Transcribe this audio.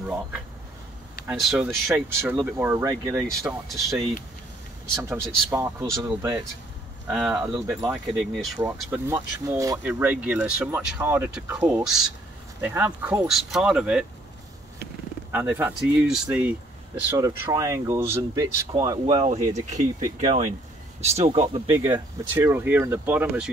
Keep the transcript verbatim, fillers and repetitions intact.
Rock, and so the shapes are a little bit more irregular. You start to see sometimes it sparkles a little bit, uh, a little bit like an igneous rocks, but much more irregular, so much harder to course. They have coursed part of it, and they've had to use the, the sort of triangles and bits quite well here to keep it going. It's still got the bigger material here in the bottom, as you